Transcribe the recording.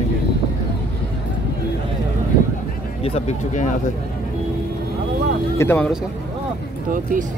ये सब बिक चुके हैं यहाँ से। कितने मांग रहे हो उसका? 230।